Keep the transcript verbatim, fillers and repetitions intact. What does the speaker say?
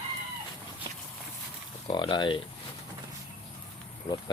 ก็ได้ รถ